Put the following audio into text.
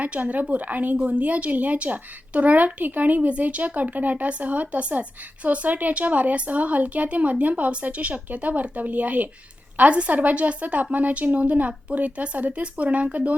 चंद्रपूर आणि गोंदिया जिल्ह्याच्या तुरळक ठिकाणी विजेच्या कडकडाटासह तसंच सोसाट्याच्या वाऱ्यासह हलक्या ते मध्यम पावसाची शक्यता वर्तवली आहे. आज सर्वात जास्त तापमानाची नोंद नागपूर इथं 37.2.